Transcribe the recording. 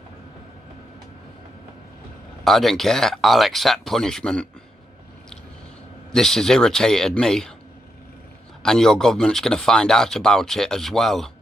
I don't care. I'll accept punishment. This has irritated me. And your government's going to find out about it as well.